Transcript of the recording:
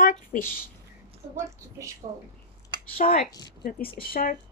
Shark fish. So what's the fish called? Shark. That is a shark.